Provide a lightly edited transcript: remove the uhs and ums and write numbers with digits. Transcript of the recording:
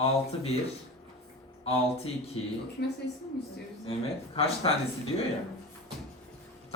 6 1 6 2. O küme sayısını mı istiyoruz? Evet. Kaç tanesi diyor ya.